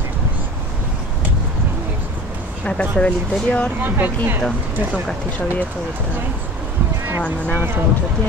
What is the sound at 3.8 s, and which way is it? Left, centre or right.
Speech, right.